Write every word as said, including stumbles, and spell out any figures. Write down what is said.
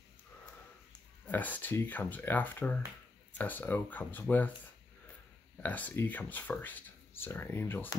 S T comes after, S O comes with, S E comes first. Serra Angel's.